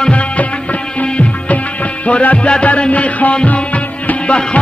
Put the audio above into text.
تو را بیادر می‌خوانم.